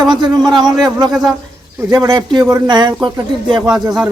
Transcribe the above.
Panchayat member আমার ব্লকে যা যে বেটা এফটিও করেন না, কয়েকটা টিপ দিয়ে আছে স্যার।